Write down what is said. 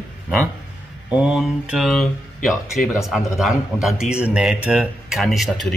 Ne? Und ja, klebe das andere dann und dann diese Nähte kann ich natürlich